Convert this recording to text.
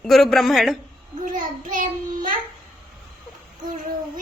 ಗುರು ಬ್ರಹ್ಮ ಹೇಳು. ಗುರು ಬ್ರಹ್ಮ, ಗುರು.